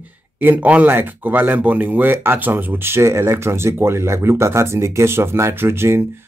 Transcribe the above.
In unlike covalent bonding, where atoms would share electrons equally, like we looked at that in the case of nitrogen